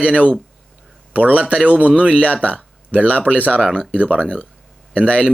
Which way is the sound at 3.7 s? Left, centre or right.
Centre.